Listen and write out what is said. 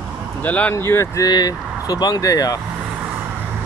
Jalan USJ Subang Jaya.